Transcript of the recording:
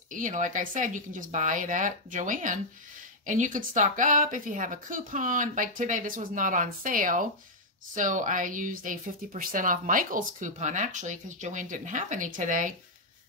You know, like I said, you can just buy it at Joann and you could stock up if you have a coupon. Like today, this was not on sale. So I used a 50% off Michael's coupon, actually, because Joann didn't have any today.